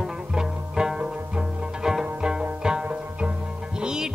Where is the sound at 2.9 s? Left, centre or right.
Right.